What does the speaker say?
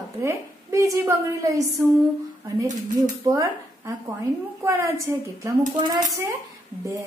આપણે બીજી બંગડી લઈશું અને એની ઉપર આ કોઈન મૂકવાના છે. કેટલા મૂકવાના છે? બે.